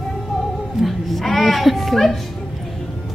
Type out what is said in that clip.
And switch.